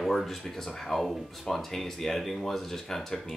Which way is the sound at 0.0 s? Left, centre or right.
Centre.